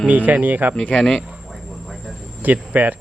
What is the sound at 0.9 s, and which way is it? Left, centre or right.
Cattle, centre.